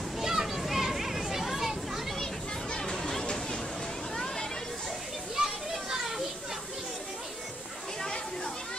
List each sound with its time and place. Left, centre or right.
0.2 s children playing: centre
2.8 s music: centre
4.1 s a sound: centre
5.3 s children playing: centre